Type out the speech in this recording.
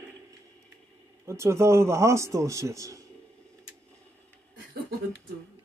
What's with all the hostile shit?